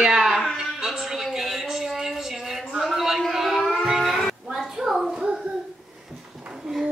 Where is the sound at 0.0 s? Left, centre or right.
Centre.